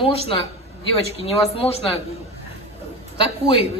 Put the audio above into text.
Можно, девочки, невозможно такой.